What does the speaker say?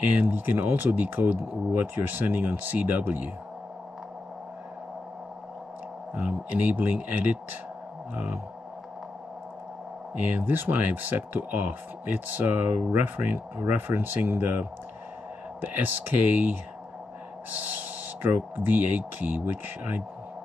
And you can also decode what you're sending on CW. Enabling edit. And this one I've set to off. It's referencing the SK stroke VA key, which I